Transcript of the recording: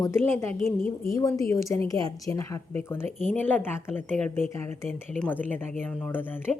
ಮೊದಲನೇದಾಗಿ ನೀವು ಈ ಒಂದು ಯೋಜನೆಗೆ ಅರ್ಜಿಯನ್ನು ಹಾಕಬೇಕು ಅಂದರೆ ಏನೆಲ್ಲ ದಾಖಲಾತಿಗಳು ಬೇಕಾಗುತ್ತೆ ಅಂತ ಹೇಳಿ ಮೊದಲನೇದಾಗಿ ನಾವು ನೋಡೋದಾದರೆ.